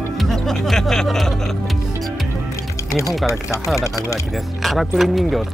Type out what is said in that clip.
日本から来た原田和明です。からくり人形を。